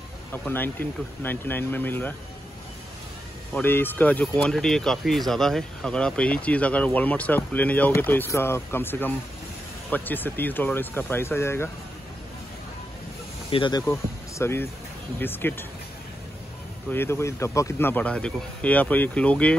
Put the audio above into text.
आपको 19 to 99 में मिल रहा है। और ये इसका जो क्वांटिटी है काफ़ी ज़्यादा है। अगर आप यही चीज़ अगर वॉलमार्ट से आप लेने जाओगे तो इसका कम से कम 25 से 30 डॉलर इसका प्राइस आ जाएगा। इधर देखो सभी बिस्किट, तो ये देखो ये डब्बा कितना बड़ा है। देखो ये आप एक लोगे।